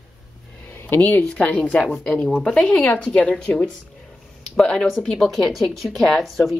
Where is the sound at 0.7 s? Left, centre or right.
Left.